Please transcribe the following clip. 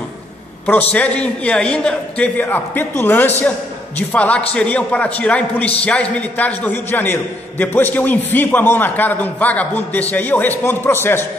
Procede e ainda teve a petulância de falar que seriam para atirar em policiais militares do Rio de Janeiro. Depois que eu enfinco a mão na cara de um vagabundo desse aí, eu respondo o processo.